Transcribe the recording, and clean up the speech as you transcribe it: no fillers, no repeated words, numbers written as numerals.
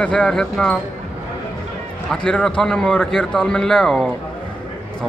Þegar hérna allir eru á tánum og eru að gera þetta almennilega og þá.